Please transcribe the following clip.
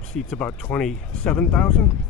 Seats about 27,000.